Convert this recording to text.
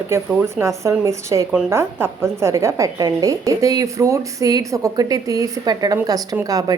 ఫ్రూట్స్ని అస్సలు మిస్ చేయకుండా తప్పనిసరిగా పెట్టండి. అయితే ఈ ఫ్రూట్ సీడ్స్ ఒక్కొక్కటి తీసి పెట్టడం కష్టం కాబట్టి.